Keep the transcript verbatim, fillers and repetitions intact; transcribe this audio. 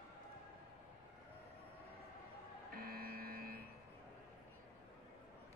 (no speech)